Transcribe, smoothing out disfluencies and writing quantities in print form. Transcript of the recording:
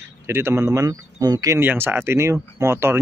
Jadi teman-teman mungkin yang saat ini motor.